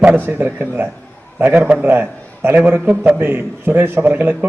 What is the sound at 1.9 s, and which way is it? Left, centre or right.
A man's voice, right.